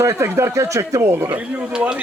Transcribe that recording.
Giderken çektim oğlunu. Geliyordu var.